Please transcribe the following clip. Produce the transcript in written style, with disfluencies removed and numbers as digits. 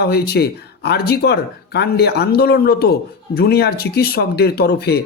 হয়েছে আরজিকর কাণ্ডে আন্দোলনরত জুনিয়র চিকিৎসকদের তরফে।